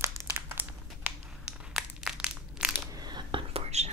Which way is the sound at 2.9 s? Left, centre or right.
Centre.